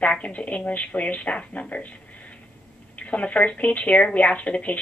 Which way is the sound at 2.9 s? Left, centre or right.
Left.